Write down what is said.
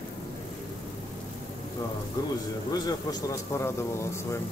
Так, Грузия. Грузия в прошлый раз порадовала своим.